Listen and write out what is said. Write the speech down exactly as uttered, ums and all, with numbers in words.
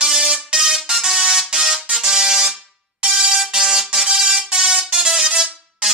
(no speech)